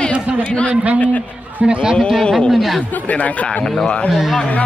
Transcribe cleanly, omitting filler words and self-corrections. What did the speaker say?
ครับสำหรับผู้เล่นของผู้รักษาประตูของเมืองยาง ได้นั่งข้างกันแล้ววะ